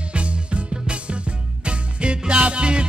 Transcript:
It a fi.